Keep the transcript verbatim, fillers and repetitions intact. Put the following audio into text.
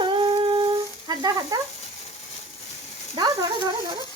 হাত দাও, হাত দাও, দাও, ধরো ধরো ধরো।